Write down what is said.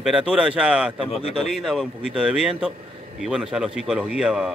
Temperatura ya está un poquito linda, un poquito de viento. Y bueno, ya los chicos, los guías.